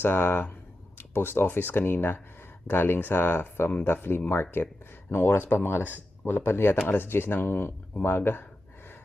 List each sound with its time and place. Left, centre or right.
0.0 s speech: left
5.5 s speech: left
5.8 s speech: left